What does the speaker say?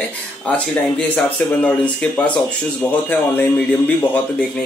आज के टाइम के हिसाब से बंद ऑडियंस के पास ऑप्शंस बहुत है, ऑनलाइन मीडियम भी बहुत है देखने।